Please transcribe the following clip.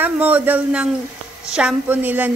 Model ng shampoo nila.